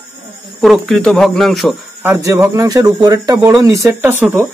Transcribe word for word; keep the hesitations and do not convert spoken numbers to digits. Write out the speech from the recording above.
প্রকৃত ভগ্নাংশ। আর যে ভগ্নাংশের উপরেরটা বড় নিচেরটা ছোট।